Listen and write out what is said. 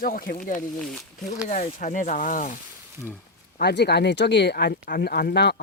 저거 개구리알이 개구리알 자네잖아. 응. 아직 안에 저기 안.